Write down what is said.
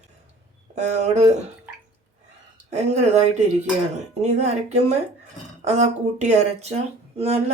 അങ്ങോട്ട് ഭയങ്കര ഇതായിട്ട് ഇരിക്കുകയാണ്. ഇനി ഇത് അരയ്ക്കുമ്പോൾ അതാ കൂട്ടി അരച്ച നല്ല.